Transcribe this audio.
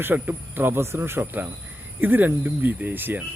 ഷർട്ടും ട്രൗസറും ഷർട്ടാണ്. ഇത് രണ്ടും വിദേശിയാണ്.